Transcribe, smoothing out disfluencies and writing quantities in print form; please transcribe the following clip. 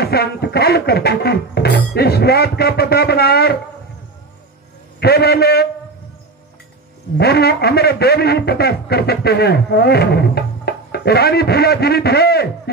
अंतकाल कर चुकी। इस बात का पता बनार केवल गुरु अमरदेव ही पता कर सकते हैं। रानी फूला जीवित है।